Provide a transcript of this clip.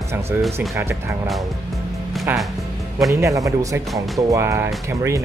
สั่งซื้อสินค้าจากทางเรา วันนี้เนี่ยเรามาดูเซตของตัว Camry.